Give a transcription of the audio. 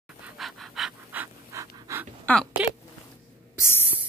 Okay. Psst.